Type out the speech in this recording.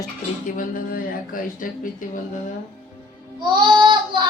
ಅಷ್ಟು ಪ್ರೀತಿ ಬಂದದ? ಯಾಕ ಇಷ್ಟಕ್ಕೆ ಪ್ರೀತಿ ಬಂದದ?